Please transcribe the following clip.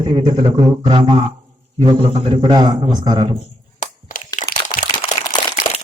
విద్యార్థులకు, గ్రామ యువకులకు అందరికీ కూడా నమస్కారాలు.